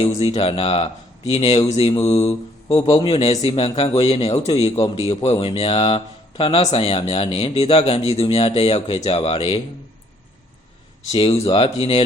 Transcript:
ဦးစီးဌာနပြည်နယ်ဦးစီးမှူးဟိုပုံးမြို့နယ်စီမံခန့်ခွဲရေးနှင့်အုပ်ချုပ်ရေးကော်မတီအဖွဲ့ဝင်များဌာနဆိုင်ရာများနှင့်ဒေသခံပြည်သူများတက်ရောက်ခဲ့ကြပါတယ်။ရှေးဦးစွာပြည်နယ်